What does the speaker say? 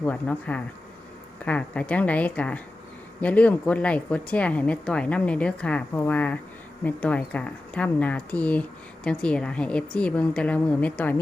ทวดเนาะค่ะ ค่ะกะจังใดกะ อย่าลืมกดไลค์กดแชร์ให้แม่ต้อยนำในเด้อค่ะ เพราะว่าแม่ต้อยกะทำหน้าที่จังซี่ล่ะให้ FC เบิ่งแต่ละมื้อแม่ต้อย